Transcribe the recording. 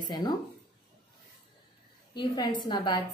చేశాను. ఈ ఫ్రెండ్స్ నా బ్యాగ్స్.